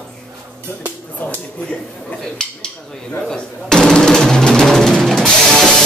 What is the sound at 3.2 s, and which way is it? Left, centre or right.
Drum, centre.